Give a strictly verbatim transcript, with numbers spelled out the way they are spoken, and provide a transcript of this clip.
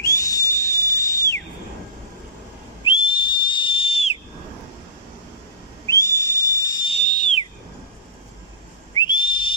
(no speech)